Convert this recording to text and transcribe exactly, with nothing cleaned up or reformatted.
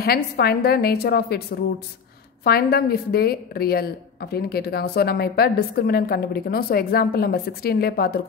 Hence find the nature of its roots. Find them if they real அப்படின்னு கேட்டிருக்காங்க. So நம்ம இப்போ discriminant கண்டுபிடிக்கணும். ஸோ எக்ஸாம்பிள் நம்ம சிக்ஸ்டீன்லேயே பார்த்துருக்கோம்.